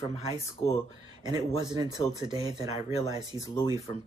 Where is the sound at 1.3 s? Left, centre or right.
Centre.